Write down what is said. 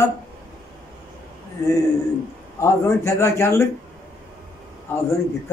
Azami fedakarlık, azami dikkat.